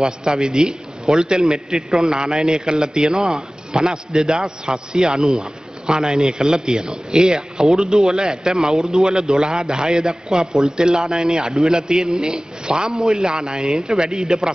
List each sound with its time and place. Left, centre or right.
0.0 s a man's voice: centre
10.4 s speech: centre
10.8 s a man's voice: centre